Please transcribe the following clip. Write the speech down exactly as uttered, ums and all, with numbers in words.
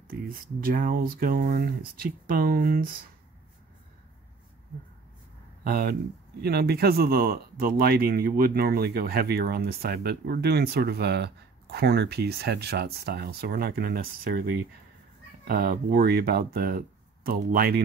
These jowls going, his cheekbones. Uh, you know, because of the, the lighting, you would normally go heavier on this side, but we're doing sort of a corner piece headshot style, so we're not gonna necessarily, uh, worry about the, the lighting.